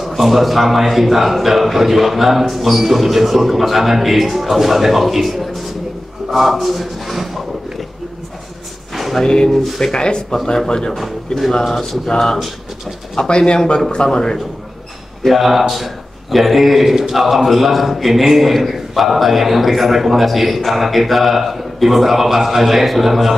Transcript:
Membersamai kita dalam perjuangan untuk menjemput kemenangan di Kabupaten Oki. Selain PKS, partai apa aja Pak? Mungkin lah sudah apa ini yang baru pertama dari itu? Ya, jadi alhamdulillah ini partai yang memberikan rekomendasi karena kita di beberapa partai lain sudah.